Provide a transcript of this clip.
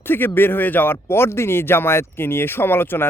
থেকে বের হয়ে যাওয়ার পরদিনই জামায়াতকে নিয়ে সমালোচনা।